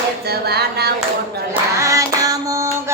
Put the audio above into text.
વેચવાના ઓટલા. નમો.